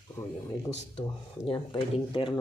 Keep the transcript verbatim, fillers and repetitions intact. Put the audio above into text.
O, yung may gusto. Yan, pwedeng terno.